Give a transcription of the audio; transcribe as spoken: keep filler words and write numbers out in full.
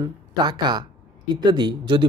টাকা ইত্যাদি যদি।